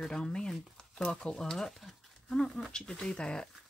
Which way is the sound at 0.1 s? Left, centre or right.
Centre.